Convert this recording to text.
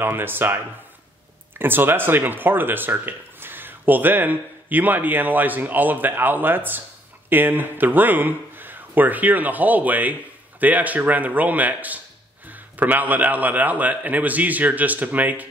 On this side. And so that's not even part of the circuit. Well, then you might be analyzing all of the outlets in the room, where here in the hallway, they actually ran the Romex from outlet, outlet, outlet, and it was easier just to make